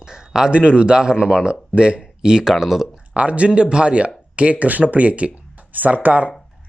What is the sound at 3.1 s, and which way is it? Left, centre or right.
Speech, right.